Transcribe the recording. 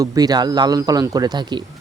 বিড়াল লালন পালন করে থাকি।